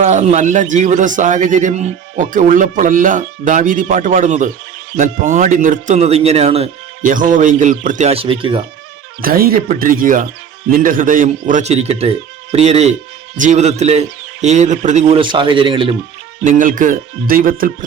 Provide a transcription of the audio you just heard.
നല്ല ജീവിത സാഹചര്യം ഒക്കെ ഉള്ളപ്പോഴല്ല ദാവീദ് പാട്ട് പാടുന്നത്. എന്നാൽ പാടി നിർത്തുന്നത് ഇങ്ങനെയാണ്: യഹോവയെങ്കിൽ പ്രത്യാശ വയ്ക്കുക, ധൈര്യപ്പെട്ടിരിക്കുക, നിന്റെ ഹൃദയം ഉറച്ചിരിക്കട്ടെ. പ്രിയരെ, ജീവിതത്തിലെ ഏത് പ്രതികൂല സാഹചര്യങ്ങളിലും നിങ്ങൾക്ക് ദൈവത്തിൽ